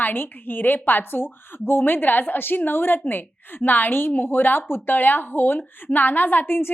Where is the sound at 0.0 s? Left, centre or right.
Left.